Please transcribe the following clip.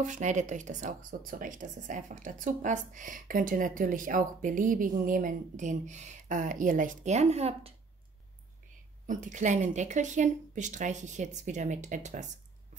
Schneidet euch das auch so zurecht, dass es einfach dazu passt. Könnt ihr natürlich auch beliebigen nehmen, den ihr leicht gern habt. Und die kleinen Deckelchen bestreiche ich jetzt wieder mit etwas